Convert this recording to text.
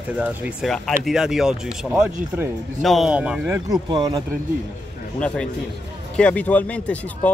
Dalla Svizzera, al di là di oggi, insomma. Oggi tre, no, ma nel gruppo una trentina. Una trentina. Che abitualmente si sposta.